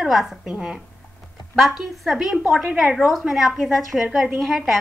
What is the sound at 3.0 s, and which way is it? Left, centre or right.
A woman's voice, centre.